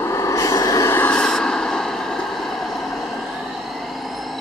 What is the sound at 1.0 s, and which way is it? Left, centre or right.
Vehicle, centre.